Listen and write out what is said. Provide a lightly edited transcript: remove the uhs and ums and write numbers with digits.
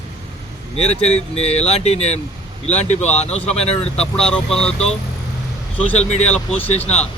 ఇలాంటి అనవసరమైనటువంటి తప్పుడు ఆరోపణలతో సోషల్ మీడియాలో పోస్ట్ చేసిన.